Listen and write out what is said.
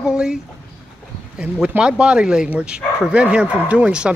And with my body language, prevent him from doing something.